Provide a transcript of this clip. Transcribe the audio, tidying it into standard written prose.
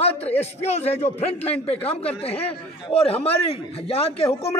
मात्र SPOs हैं जो फ्रंट लाइन पे काम करते हैं और हमारे यहाँ के हुक्मरान।